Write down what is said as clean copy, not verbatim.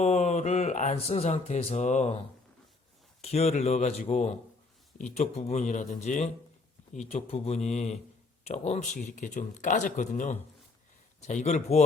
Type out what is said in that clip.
안 쓴 상태에서 기어를 넣어 가지고 이쪽 부분이라든지 이쪽 부분이 조금씩 이렇게 좀 까졌거든요. 자, 이거를